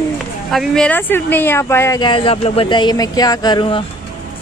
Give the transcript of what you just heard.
अभी मेरा सूट नहीं आ पाया गाइस, आप लोग बताइए मैं क्या करूँगा।